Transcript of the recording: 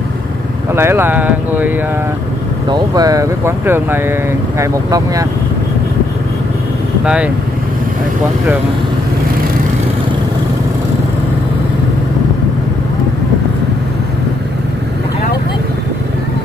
Có lẽ là người đổ về cái quảng trường này ngày một đông nha. Đây quảng trường.